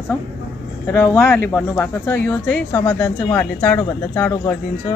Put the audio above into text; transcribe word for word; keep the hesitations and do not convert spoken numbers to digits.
छौँ र उहाँहरूले भन्नुभएको छ, यो चाहिँ समाधान चाहिँ उहाँहरूले चाँडोभन्दा चाँडो गरिदिन्छ।